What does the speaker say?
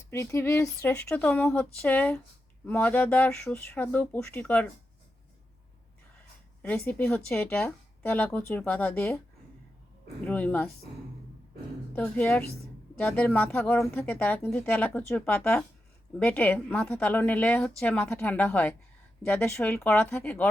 পৃথিবীর শ্রেষ্ঠতম হচ্ছে মজাদার, সুস্বাদু, পুষ্টিকর রেসিপি হচ্ছে এটা, তেলাকচুর পাতা দিয়ে রুই মাছ। তো ভিউয়ার্স, যাদের মাথা গরম থাকে তারা কিন্তু তেলাকচুর পাতা বেটে মাথা তালো নিলে হচ্ছে মাথা ঠান্ডা হয়। যাদের শরীর কড়া থাকে।